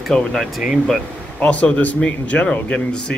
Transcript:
COVID-19, but also this meet in general, getting to see